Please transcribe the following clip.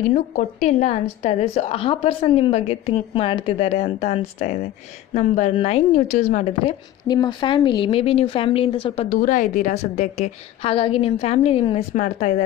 ಇನ್ನೂ ಕೊಟ್ಟಿಲ್ಲ ಅನಿಸ್ತಾ ಇದೆ. ಸೊ ಆ ಪರ್ಸನ್ ನಿಮ್ಮ ಬಗ್ಗೆ ಥಿಂಕ್ ಮಾಡ್ತಿದ್ದಾರೆ ಅಂತ ಅನಿಸ್ತಾ ಇದೆ. ನಂಬರ್ 9 ನೀವು ಚೂಸ್ ಮಾಡಿದರೆ ನಿಮ್ಮ family, may be ನೀವು ಫ್ಯಾಮ್ಲಿಯಿಂದ ಸ್ವಲ್ಪ ದೂರ ಇದ್ದೀರಾ ಸದ್ಯಕ್ಕೆ, ಹಾಗಾಗಿ ನಿಮ್ಮ ಫ್ಯಾಮ್ಲಿ ನಿಮ್ಗೆ ಮಿಸ್ ಮಾಡ್ತಾ ಇದ್ದಾರೆ.